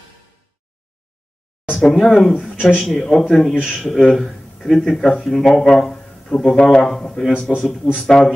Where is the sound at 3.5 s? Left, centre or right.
Centre.